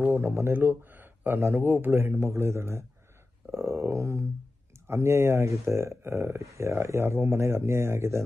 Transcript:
ನಮ್ಮ ಮನೇಲೂ ನನಗೂ ಒಬ್ಬಳು ಹೆಣ್ಮಗಳು ಇದ್ದಾಳೆ. ಅನ್ಯಾಯ ಆಗಿದೆ, ಯಾರೋ ಮನೆಗೆ ಅನ್ಯಾಯ ಆಗಿದೆ.